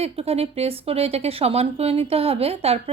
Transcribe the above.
একটুখানি প্রেস করে এটাকে সমান করে নিতে হবে। তারপরে।